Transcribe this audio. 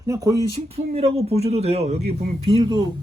그냥 거의 신품이라고 보셔도 돼요. 여기 보면 비닐도.